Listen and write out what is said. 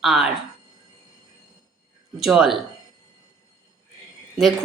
আর জল। দেখুন।